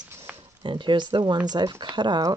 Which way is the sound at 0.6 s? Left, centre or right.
Right.